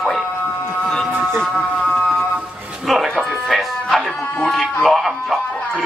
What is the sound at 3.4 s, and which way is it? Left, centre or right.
Music, centre.